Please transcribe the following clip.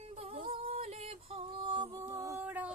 বলে ভবরা।